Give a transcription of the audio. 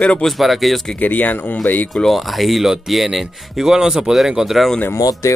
Pero pues para aquellos que querían un vehículo, ahí lo tienen. Igual vamos a poder encontrar un emote.